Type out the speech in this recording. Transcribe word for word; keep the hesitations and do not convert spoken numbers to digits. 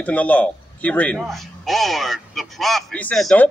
In the law. Keep reading. Or the prophets. He said, don't.